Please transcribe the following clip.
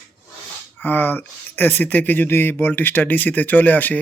আর AC থেকে যদি ভোল্টেজটা ডিসিতে চলে আসে।